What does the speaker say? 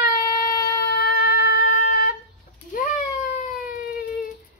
Yay!